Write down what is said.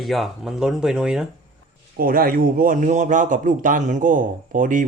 ยามันล้นไปหน่อยนะ ก็ได้อยู่เพราะว่าเนื้อมะพร้าวกับลูกตาลมันก็พอดี